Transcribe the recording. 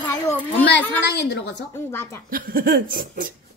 바로 엄마의 사랑에 들어가서? 응, 맞아. 진짜.